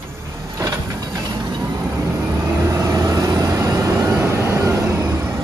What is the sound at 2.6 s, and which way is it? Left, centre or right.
Vehicle, right.